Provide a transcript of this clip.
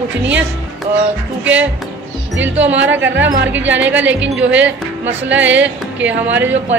कुछ नहीं है, क्योंकि दिल तो हमारा कर रहा है मार्केट जाने का, लेकिन जो है मसला है कि हमारे जो।